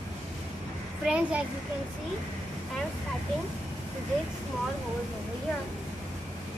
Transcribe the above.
Friends, as you can see, I am starting to dig small holes over here.